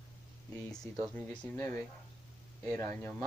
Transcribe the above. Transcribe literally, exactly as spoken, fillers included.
Y si dos mil diecinueve era año